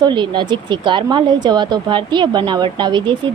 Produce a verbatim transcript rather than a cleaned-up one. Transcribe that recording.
નજીકથી કારમાં લઈ જવાતો ભારતીય બનાવટના વિદેશી.